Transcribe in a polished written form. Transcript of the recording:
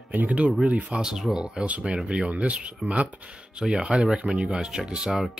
And you can do it really fast as well. I also made a video on this map. So yeah, I highly recommend you guys check this out.